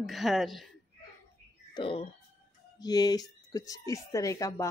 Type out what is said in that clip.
घर। तो ये कुछ इस तरह का।